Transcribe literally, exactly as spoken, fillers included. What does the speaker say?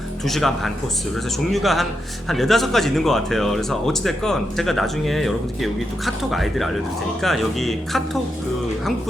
두 시간 반 코스. 그래서 종류가 한, 한 네다섯 가지 있는 것 같아요. 그래서 어찌됐건 제가 나중에 여러분들께 여기 또 카톡 아이디를 알려드릴 테니까 여기 카톡 그 한국.